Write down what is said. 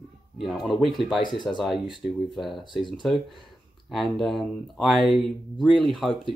you know, on a weekly basis as I used to with season 2. And I really hope that